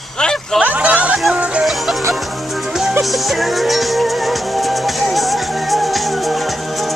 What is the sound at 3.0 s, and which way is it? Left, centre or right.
Music, centre.